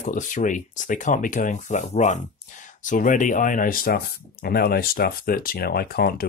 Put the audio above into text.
Got the 3, so they can't be going for that run. So already I know stuff, and they'll know stuff that, you know, I can't do.